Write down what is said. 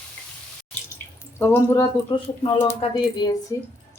তো বন্ধুরা, দুটো শুকনো লঙ্কা দিয়ে দিয়েছি।